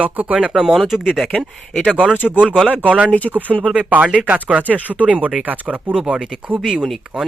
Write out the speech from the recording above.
লক্ষ্য করেন, আপনার মনোযোগ দিয়ে দেখেন, এটা গলার হচ্ছে গোল গলা, গলার নিচে খুব সুন্দরভাবে পার্লের কাজ করা আছে, সুতোর এমব্রয়ডারি কাজ করা পুরো বডিতে, খুবই ইউনিক।